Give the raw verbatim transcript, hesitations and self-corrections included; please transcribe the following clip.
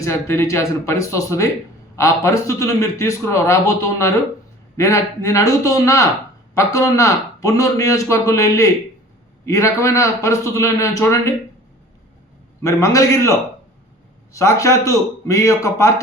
తెలియచేయాల్సిన పరిస్థితి వస్తుంది. ఆ పరిస్థితులు మీరు తీసుకు రాబోతూ ఉన్నారు. నేను నేను అడుగుతూ ఉన్నా, పక్కనున్న పొన్నూరు నియోజకవర్గంలో వెళ్ళి ఈ రకమైన పరిస్థితులు నేను చూడండి. మరి మంగళగిరిలో సాక్షాత్తు మీ యొక్క పార్టీ.